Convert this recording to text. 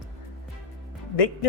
Bekliyorum.